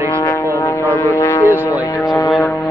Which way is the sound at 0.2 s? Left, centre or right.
Left.